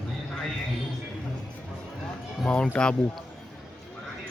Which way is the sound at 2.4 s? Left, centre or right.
Centre.